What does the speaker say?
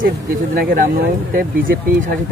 কিছুদিন আগে রামনবমীতে বিজেপি শাসিত।